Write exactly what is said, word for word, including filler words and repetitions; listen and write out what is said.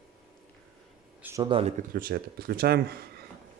Що далі підключити? Підключаємо.